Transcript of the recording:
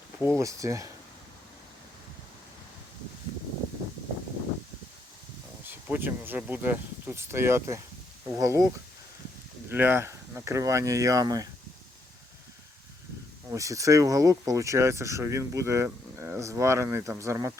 Полості. Ось, і потім вже буде тут стояти уголок для накривання ями. Ось, і цей уголок, виходить, що він буде зварений там з арматури.